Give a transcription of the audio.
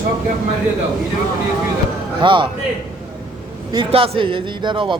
সব গ্যাপ মারিয়ে দাও, ইটের উপর দিয়ে ধুয়ে দাও। হ্যাঁ, ইট আছে, এই যে ইটার অভাব।